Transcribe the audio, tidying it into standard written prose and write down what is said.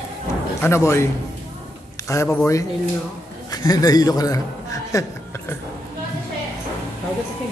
Ano, boy? Kaya pa, boy? Nahilo. Nahilo ka na.